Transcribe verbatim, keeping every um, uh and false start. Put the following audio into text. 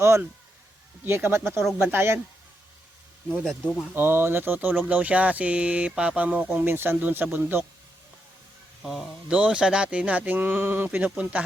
Old. Ye kamat maturog bantayan. No, daduma. Oh, natutulog daw siya si papa mo kung minsan doon sa bundok. Oh, doon sa dati nating pinupuntahan.